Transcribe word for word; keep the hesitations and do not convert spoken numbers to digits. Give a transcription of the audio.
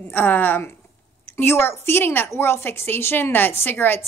Um, you are feeding that oral fixation that cigarettes